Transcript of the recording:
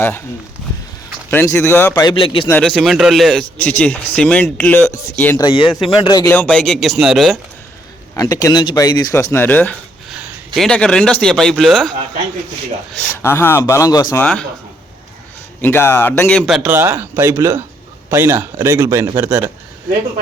Friends ఇదిగో పైపులు ఎక్కిస్తున్నారు. Cement రోడ్లు చిచి సిమెంట్లు ఏంట్రయ్యే, సిమెంట్ రేకులు ఏమో పైకి ఎక్కిస్తున్నారు, అంటే కింద నుంచి పైకి తీసుకొస్తున్నారు. ఏంటి అక్కడ రెండు వస్తాయి పైపులు? ఆహా, బలం కోసమా? ఇంకా అడ్డంగా ఏం పెట్టరా పైపులు? పైన రేకుల పైన పెడతారు.